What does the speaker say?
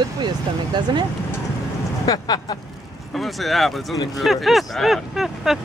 Good for your stomach, doesn't it? I wouldn't say that, but it doesn't really taste bad.